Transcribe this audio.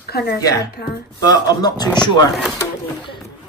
Kind of yeah, but I'm not too sure.